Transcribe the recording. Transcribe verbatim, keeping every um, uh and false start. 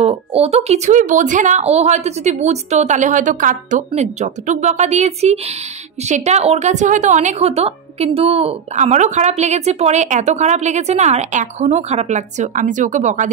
ও তো কিছুই বোঝে না, ও হয়তো যদি বুঝতো তাহলে হয়তো কাঁদতো। মানে যতটুকু বকা দিয়েছি সেটা ওর কাছে হয়তো অনেক হতো, কিন্তু আমারও খারাপ লেগেছে পরে, এত খারাপ লেগেছে না, আর এখনও খারাপ লাগছে আমি যে ওকে বকা।